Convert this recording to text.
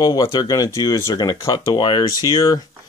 What they're going to do is they're going to cut the wires here.